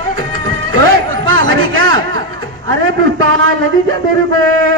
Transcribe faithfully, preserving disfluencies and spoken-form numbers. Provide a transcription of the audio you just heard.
ओए पुष्पा लगी क्या? अरे पुष्पा लगी क्या तेरे को?